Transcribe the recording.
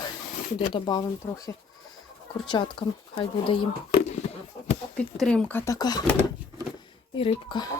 Сюди додамо трохи курчаткам, хай буде їм підтримка така. І рибка.